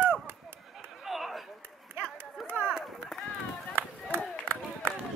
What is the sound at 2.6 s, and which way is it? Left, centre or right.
Run, centre.